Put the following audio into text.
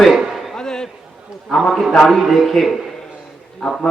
আমাকে দাঁড়িয়ে রেখে আপনার।